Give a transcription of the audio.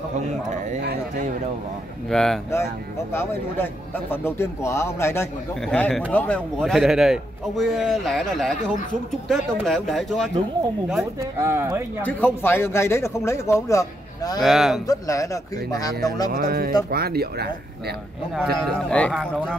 Không thể chê vào đâu cả. Vâng. Đây, báo cáo với luôn đây, tác phẩm đầu tiên của ông này đây. Đấy, nguồn gốc đây, ông bùa đây. Đây đây. Ông ấy lẻ là lẻ cái hôm xuống chúc Tết ông lẻ ông để cho. Đúng hôm mùng 4 Tết. Mấy anh em chứ không phải ngày đấy là không lấy được của ông được. Đấy, vâng. Ông rất lẻ là khi mà hàng đầu năm người ta sưu tập quá điệu đà, đẹp. Chất lượng đấy. Hàng đầu năm.